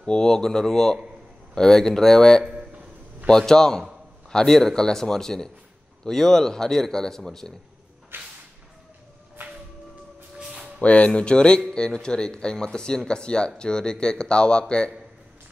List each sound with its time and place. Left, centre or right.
0.0 s speech: centre
2.4 s a sound: centre
3.3 s speech: centre
8.1 s whip: right
10.4 s music: centre
10.8 s speech: left